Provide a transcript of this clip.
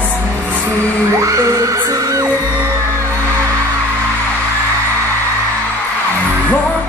2 18.